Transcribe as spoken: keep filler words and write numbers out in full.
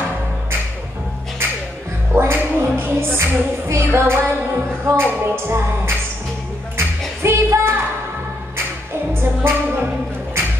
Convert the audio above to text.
When you kiss me, fever when you hold me tight. Fever in the morning.